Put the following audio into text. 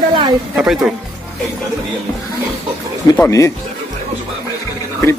Apa itu? Ini poni. Ini.